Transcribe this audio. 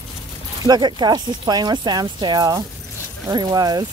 Look at Gus, he's playing with Sam's tail. Or he was.